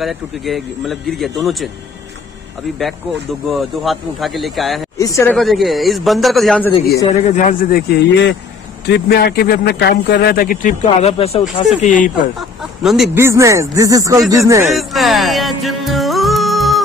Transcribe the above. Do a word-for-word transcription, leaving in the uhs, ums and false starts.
टूट के गए, मतलब गिर गया दोनों चेन। अभी बैग को दो, दो हाथ में उठा के लेके आया है। इस चेहरे को देखिए, इस बंदर को ध्यान से देखिए, इस चेहरे को ध्यान से देखिए। ये ट्रिप में आके भी अपना काम कर रहा है ताकि ट्रिप का आधा पैसा उठा सके यहीं पर। Nandi business, this is called business.